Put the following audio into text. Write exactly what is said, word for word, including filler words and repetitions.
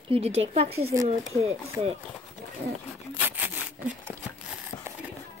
Dude, the deck box is gonna look sick.